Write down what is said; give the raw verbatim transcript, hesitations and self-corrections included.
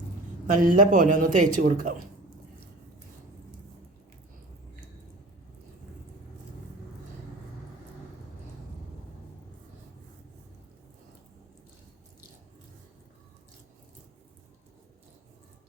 നല്ല പോലെ ഒന്ന് തേച്ച് കൊടുക്കാം.